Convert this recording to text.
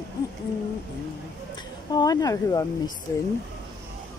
Oh, I know who I'm missing.